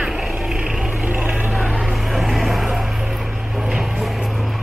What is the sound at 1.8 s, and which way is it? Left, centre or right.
Vehicle, centre.